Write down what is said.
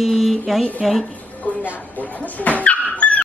やいやい。